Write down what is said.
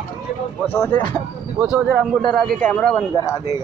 वो सोच रहा हमको डरा के कैमरा बंद करा देगा।